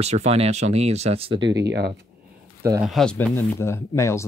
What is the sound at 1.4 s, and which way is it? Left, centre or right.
Speech, right.